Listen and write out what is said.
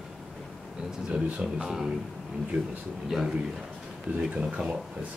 Yeah, this one is injured also, injury. This is gonna come out as.